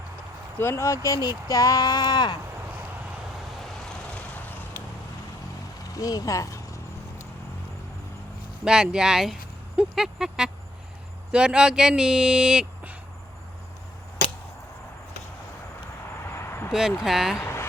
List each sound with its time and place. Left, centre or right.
0.6 s speech: left
4.1 s vehicle: left
5.9 s speech: left
8.6 s speech: centre
16.2 s a sound: left
17.0 s speech: centre
17.3 s a sound: left